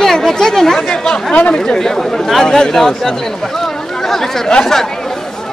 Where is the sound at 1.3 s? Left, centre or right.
Left.